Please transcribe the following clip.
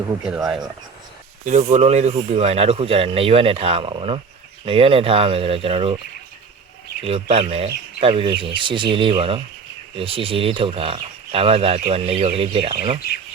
တစ်ခုဖြစ်သွားပြီပေါ့။ဒီလိုကိုလုံးလေးတစ်ခုပြီးသွားရင်နောက်တစ်ခုကျတော့နားရွက်နဲ့ထားရမှာပေါ့နော်နားရွက်နဲ့ထားရမယ်ဆိုတော့ကျွန်တော်တို့ဒီလိုပတ်မယ်ပတ်ပြီးလို့ရှိရင်ရှည်ရှည်လေးပေါ့နော်ဒီလိုရှည်ရှည်လေးထုတ်ထားဒါမှသာသူကနားရွက်ကလေးဖြစ်တာပေါ့နော်။